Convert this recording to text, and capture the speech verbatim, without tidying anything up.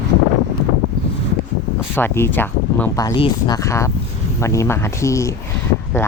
สวัสดีจากเมืองปารีสนะครับ วันนี้มาที่